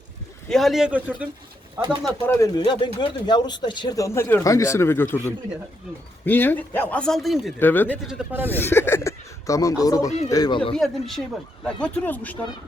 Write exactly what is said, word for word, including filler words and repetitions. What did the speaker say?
İhaleye götürdüm. Adamlar para vermiyor. Ya ben gördüm, yavrusu da içeride, onu da gördüm. Hangisini mi götürdün? Yani. Ya, Niye? Ya azaldayım dedi. Evet. Neticede para verdi. Yani. Tamam, doğru bak. Azaldayım dedi. Eyvallah. Bir yerden bir şey var. La götürüyoruz kuşları.